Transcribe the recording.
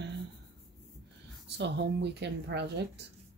So home weekend project.